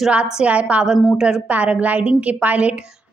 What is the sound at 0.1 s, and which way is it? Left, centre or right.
A woman's voice, centre.